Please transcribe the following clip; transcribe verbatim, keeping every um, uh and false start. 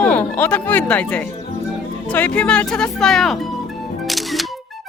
어, 딱 보인다 이제. 저희 퓨마를 찾았어요.